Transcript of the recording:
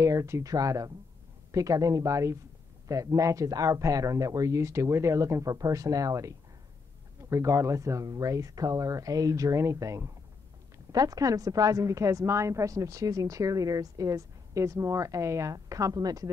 There to try to pick out anybody that matches our pattern that we're used to. We're there looking for personality, regardless of race, color, age, or anything. That's kind of surprising because my impression of choosing cheerleaders is more a compliment to the